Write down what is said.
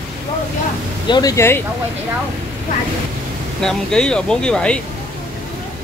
Vô đi chị. Đâu quay chị đâu. 5 kg rồi 4 kg 7.